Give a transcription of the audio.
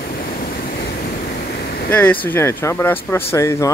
E é isso, gente. Um abraço pra vocês. Um